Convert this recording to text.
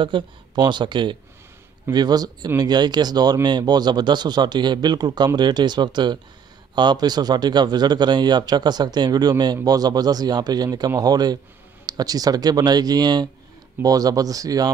तक पहुँच सके। व्यूअर्स, महंगाई के इस दौर में बहुत ज़बरदस्त सोसाइटी है, बिल्कुल कम रेट है इस वक्त। आप इस सोसाइटी का विज़िट करें, ये आप चेक कर सकते हैं वीडियो में। बहुत ज़बरदस्त यहाँ पे यानी कि माहौल है, अच्छी सड़कें बनाई गई हैं, बहुत ज़बरदस्त यहाँ।